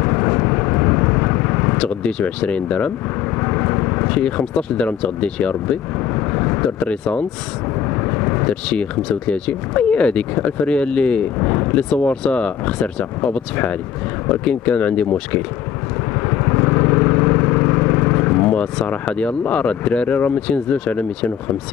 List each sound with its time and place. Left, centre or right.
0.0 s vehicle: left
1.9 s speech: centre
3.3 s vehicle: left
4.2 s speech: centre
6.1 s vehicle: left
6.9 s speech: centre
7.9 s vehicle: left
9.3 s speech: centre
11.3 s artillery fire: left
11.7 s speech: centre
16.2 s vehicle: left
20.5 s speech: centre